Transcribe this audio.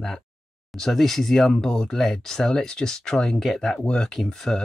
That. So this is the onboard LED. So let's just try and get that working first.